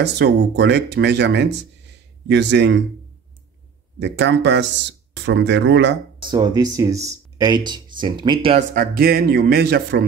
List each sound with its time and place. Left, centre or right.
0.0 s speech: right
4.0 s speech: right
6.2 s speech: centre
8.7 s speech: right